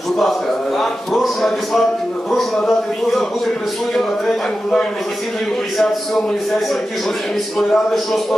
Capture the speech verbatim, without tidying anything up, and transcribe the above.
Будь ласка, е, прошу надіслати, прошу надати дозвіл бути присутнім на третьому пленарному засіданні п'ятдесят сьомої сесії Тішинської міської ради шостого.